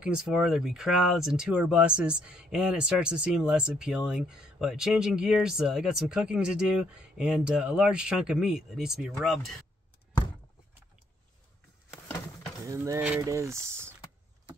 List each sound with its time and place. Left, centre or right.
0.0 s speech: centre
12.6 s speech: centre